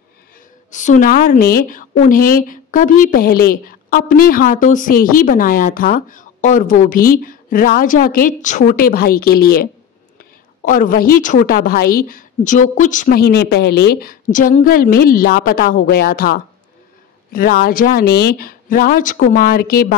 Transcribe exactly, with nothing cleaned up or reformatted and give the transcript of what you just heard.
सुनार ने उन्हें कभी पहले अपने हाथों से ही बनाया था और वो भी राजा के छोटे भाई के लिए। और वही छोटा भाई जो कुछ महीने पहले जंगल में लापता हो गया था। राजा ने राजकुमार के।